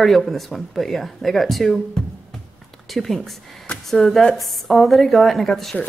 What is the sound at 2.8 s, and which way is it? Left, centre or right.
Speech, centre.